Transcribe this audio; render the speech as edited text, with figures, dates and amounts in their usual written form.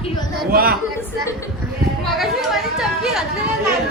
वा. मगाशी माझी चमकी घातलेली.